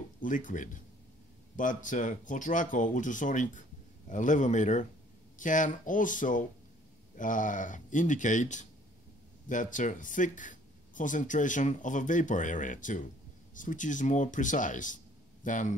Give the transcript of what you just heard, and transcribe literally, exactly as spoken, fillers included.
Liquid. But uh, Coltraco ultrasonic uh, level meter can also uh, indicate that uh, thick concentration of a vapor area too, which is more precise than.